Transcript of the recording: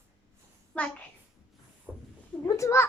Bak. Mutfağı.